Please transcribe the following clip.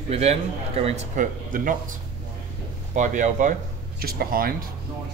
We're then going to put the knot by the elbow, just behind.